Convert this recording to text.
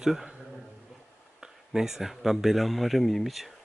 Neyse, ben belamı aramayayım hiç.